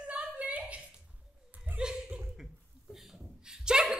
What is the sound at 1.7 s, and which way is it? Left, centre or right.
Chuckle, centre.